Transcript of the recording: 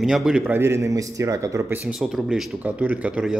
У меня были проверенные мастера, которые по 700 рублей штукатурят, которые я